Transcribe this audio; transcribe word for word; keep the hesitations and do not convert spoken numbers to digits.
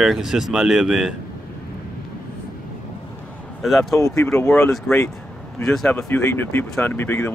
American system I live in. As I've told people, the world is great. We just have a few ignorant people trying to be bigger than